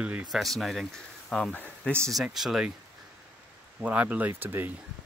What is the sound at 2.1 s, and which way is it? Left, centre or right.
Speech, centre.